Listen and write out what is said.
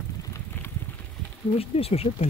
И вот здесь уже